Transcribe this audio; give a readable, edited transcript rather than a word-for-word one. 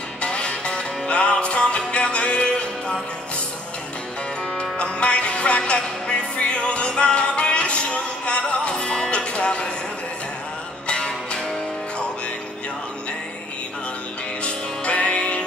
Clouds come together, darken the sun. A mighty crack let me feel the vibration. Got a thunderclap a heavy hand, calling your name, unleash the rain.